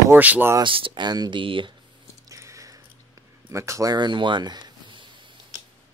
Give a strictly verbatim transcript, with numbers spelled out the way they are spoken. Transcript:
Porsche lost and the McLaren won.